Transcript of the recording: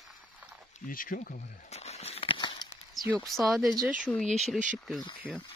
İyi çıkıyor mu kamera? Yok, sadece şu yeşil ışık gözüküyor.